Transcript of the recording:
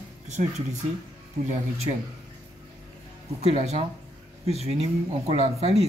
qui sont utilisées pour les rituels, pour que l'argent puisse venir ou encore la valise.